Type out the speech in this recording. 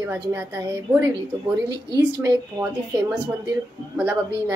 बाजू में आता है बोरीवली। तो बोरीवली ईस्ट में एक बहुत ही फेमस मंदिर, मतलब अभी